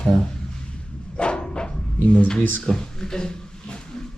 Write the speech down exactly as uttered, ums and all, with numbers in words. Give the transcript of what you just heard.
Tak. I nazwisko.